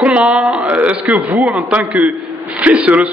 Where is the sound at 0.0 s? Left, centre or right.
Centre.